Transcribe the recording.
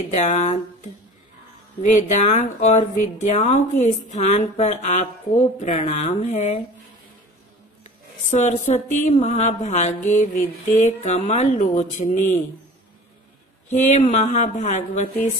वेदांत, वेदांग और विद्याओं के स्थान पर आपको प्रणाम है। सरस्वती महाभागे विद्ये कमल लोचने, हे महाभागवती।